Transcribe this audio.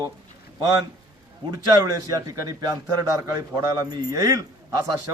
पण पुढच्या वेळेस या ठिकाणी पॅन्थर डारकाळी फोडायला मी येईल असा शब्द.